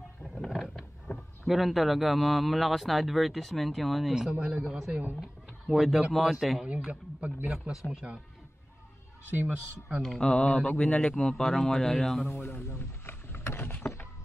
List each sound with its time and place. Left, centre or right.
0.5 s speech: centre
4.1 s speech: centre
6.9 s a man's voice: right
7.8 s a man's voice: centre
9.5 s speech: right
10.0 s speech: centre
10.3 s a man's voice: centre
12.2 s a sound: left